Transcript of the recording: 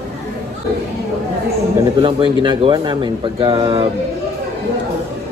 Ganito lang po yung ginagawa namin pagka.